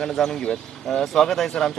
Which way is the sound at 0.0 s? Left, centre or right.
Centre.